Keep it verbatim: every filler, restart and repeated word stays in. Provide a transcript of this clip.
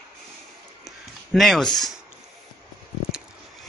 News.